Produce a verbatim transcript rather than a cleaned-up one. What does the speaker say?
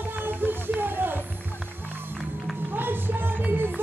Alkışlıyoruz. Hoş geldiniz.